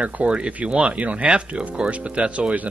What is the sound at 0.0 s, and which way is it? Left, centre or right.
Speech, right.